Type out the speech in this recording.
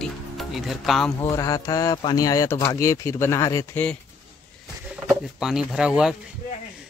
इधर काम हो रहा था, पानी आया तो भागे, फिर बना रहे थे, फिर पानी भरा हुआ।